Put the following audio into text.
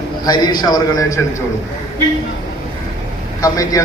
Harish അവർകളെ ക്ഷണിച്ചോളൂ. Committee.